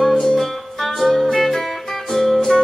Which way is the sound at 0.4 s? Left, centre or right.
Centre.